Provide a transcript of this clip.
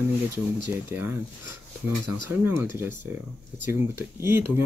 게 좋은지에 대한 동영상 설명을 드렸어요. 지금부터 이 동영